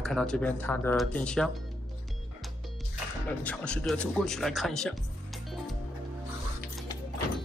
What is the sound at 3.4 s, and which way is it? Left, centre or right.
Speech, centre.